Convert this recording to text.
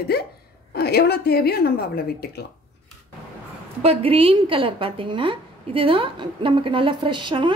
இது எவ்வளோ தேவையோ நம்ம அவ்வளோ விட்டுக்கலாம். இப்போ க்ரீன் கலர் பார்த்தீங்கன்னா இதுதான் நமக்கு நல்லா ஃப்ரெஷ்ஷான.